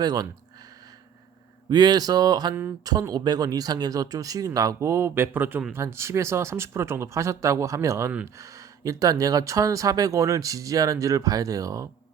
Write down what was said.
1,400원 위에서 한 1,500원 이상에서 좀 수익 나고 몇 프로 좀 한 10에서 30% 정도 파셨다고 하면 일단 얘가 1,400원을 지지하는지를 봐야 돼요.